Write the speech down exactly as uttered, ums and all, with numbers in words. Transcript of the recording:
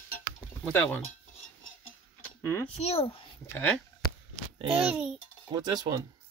What's that one? Hmm? Two. Okay. And Three. what's this one?